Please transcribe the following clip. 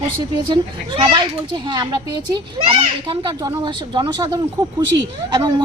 বসে পেয়েছেন, সবাই বলছে হ্যাঁ আমরা পেয়েছি এবং এখানকার জনসাধারণ খুব খুশি এবং।